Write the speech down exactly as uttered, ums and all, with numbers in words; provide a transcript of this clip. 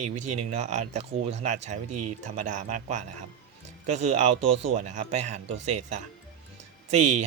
อีกวิธีหนึ่งเนาะแต่ครูถนัดใช้วิธีธรรมดามากกว่านะครับ ก็คือเอาตัวส่วนนะครับไปหารตัวเศษซะ สี่